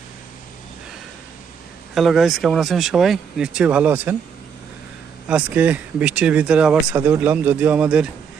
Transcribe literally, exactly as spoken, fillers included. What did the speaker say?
Hello guys, কেমন আছেন সবাই? নিশ্চয়ই ভালো আছেন। আজকে বৃষ্টির ভিতরে আবার ছাদে উঠলাম, যদিও আমাদের।